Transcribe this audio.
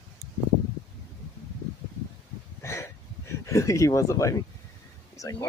He wants to bite me. He's like,